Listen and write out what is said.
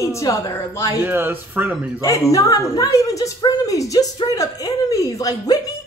Each other. Like, yeah, it's frenemies. And not even just frenemies, just straight up enemies. Like Whitney.